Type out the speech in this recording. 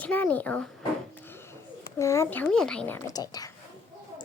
ခဏနေအောင်ငါပြောင်းပြန်ထိုင်တာပဲကြိုက်တာ။